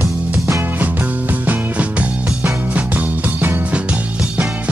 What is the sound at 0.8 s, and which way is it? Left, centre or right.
Music, right.